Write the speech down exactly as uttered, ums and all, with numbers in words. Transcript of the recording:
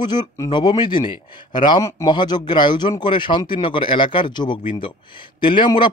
পুজোর নবমী দিনে রাম মহাযজ্ঞের আয়োজন করে শান্তিনগর এলাকার যুবকবৃন্দ। তেলিয়ামুড়া।